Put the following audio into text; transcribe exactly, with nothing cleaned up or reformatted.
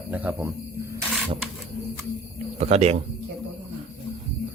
นะครับผม ครับ ปากกาแดง เขียนตัว